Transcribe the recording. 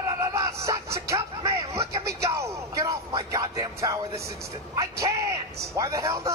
Such a cup man, look at me go! Get off my goddamn tower this instant. I can't! Why the hell not?